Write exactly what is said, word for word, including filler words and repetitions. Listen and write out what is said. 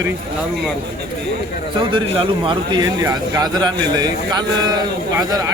लालू मारू. चौधरी लालू मारुती यांनी आज गाजर आणलेलं आहे. काल अ, बाजार.